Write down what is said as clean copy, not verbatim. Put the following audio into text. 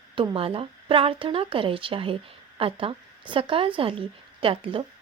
तुम्हाला प्रार्थना करायची आहे. आता सकाळ झाली, त्यातलं.